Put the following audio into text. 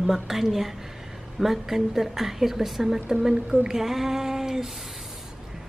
Makan ya, makan terakhir bersama temanku, guys.